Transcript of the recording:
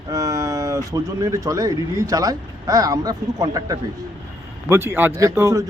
সৌজন্যে এটা চলে, এডিডিএই চালায়। হ্যাঁ, আমরা শুধু কন্ট্রাক্টটা পেয়েছি। বলছি আজকে তো।